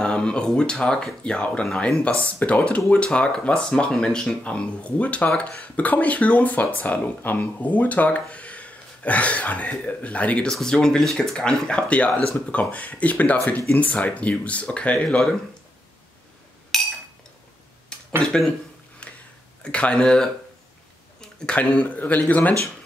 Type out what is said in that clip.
Ruhetag, ja oder nein? Was bedeutet Ruhetag? Was machen Menschen am Ruhetag? Bekomme ich Lohnfortzahlung am Ruhetag? Das war eine leidige Diskussion, will ich jetzt gar nicht. Habt ihr ja alles mitbekommen. Ich bin dafür die Inside News, okay, Leute? Und ich bin kein religiöser Mensch.